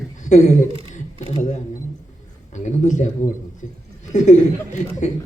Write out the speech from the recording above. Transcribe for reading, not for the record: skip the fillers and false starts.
അത് അങ്ങനൊന്നുമില്ല. പോകണം.